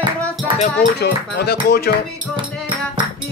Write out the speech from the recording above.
No te escucho, no te escucho.